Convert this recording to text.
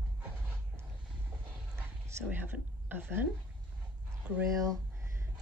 So we have an oven, grill,